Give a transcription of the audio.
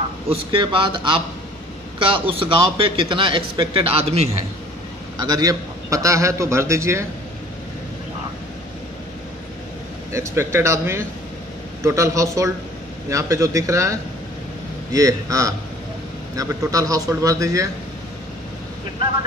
उसके बाद आपका उस गांव पे कितना एक्सपेक्टेड आदमी है, अगर ये पता है तो भर दीजिए। एक्सपेक्टेड आदमी, total house hold यहाँ पे जो दिख रहा है ये, हाँ, यहाँ पे total house hold भर दीजिए। कितना?